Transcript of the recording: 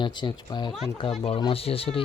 হচ্ছে এখানকার বড় মাসি শাশুড়ি।